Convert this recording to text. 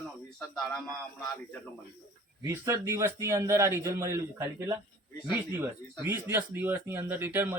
20 જ દાડામાં હમણાં આ રિઝલ્ટ મળી ગયું. 20 જ દિવસની અંદર આ રિઝલ્ટ મળેલું છે. ખાલી કેટલા? 20 દિવસ. 20 દિવસની અંદર રિટર્ન.